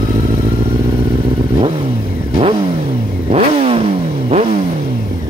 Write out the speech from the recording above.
(no speech)